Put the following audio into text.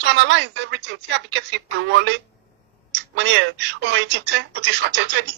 To analyse everything tí Àbíkẹ́ fi pè wọlé, mo ní ẹ ọmọ yìí ti tẹ́, ó ti fà tẹ́tẹ́ dì.